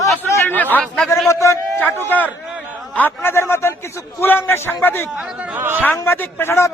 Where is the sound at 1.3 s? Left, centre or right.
Left.